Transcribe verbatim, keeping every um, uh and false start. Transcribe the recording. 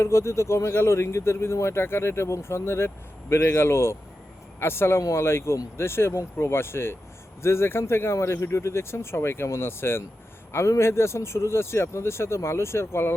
গতিতে কমে গেল রিঙ্গিতের বিনিময়ে টাকা রেট এবং স্বর্ণের রেট বেড়ে গেল। আসসালামু আলাইকুম। দেশে এবং প্রবাসে যে যেখান থেকে আমার এই ভিডিওটি দেখছেন সবাই কেমন আছেন? আমি মেহেদী হাসান সুরুজ আছি আপনাদের সাথে মালয়েশিয়ার কুয়ালা।